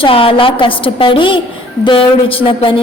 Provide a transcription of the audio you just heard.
చాలా కష్టపడి దేవుడిచ్చిన పని.